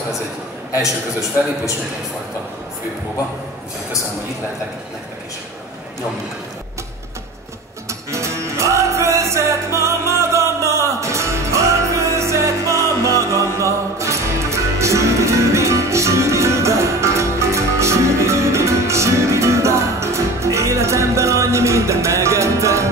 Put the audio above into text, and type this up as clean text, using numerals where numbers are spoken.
Ez egy első közös fellépésünk, egyfajta főpróba, úgyhogy köszönöm, hogy itt lehetek, nektek is. Nyomjuk! Hadd főzzek ma magamnak, hadd főzzek ma magamnak. Életemben annyi mindent megettem.